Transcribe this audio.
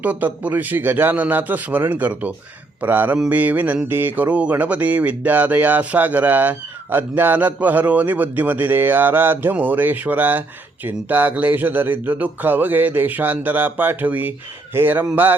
तो तत्पुरुषी गजाननाचं स्मरण करतो. प्रारंभी विनंती करू गणपती विद्यादया सागरा, अज्ञानत्व हरोनि बुद्धिमती दे आराध्य मोरेश्वरा. चिंता क्लेश दरिद्र दुःख अवघे देशांतरा पाठवी, हे रंभा.